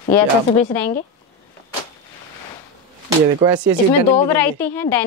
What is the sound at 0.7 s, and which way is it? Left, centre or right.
Speech, centre.